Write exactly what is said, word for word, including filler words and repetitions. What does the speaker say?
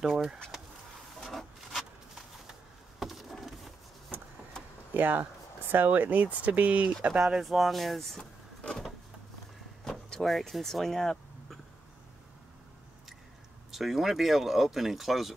Door. Yeah, so it needs to be about as long as to where it can swing up. So you want to be able to open and close it.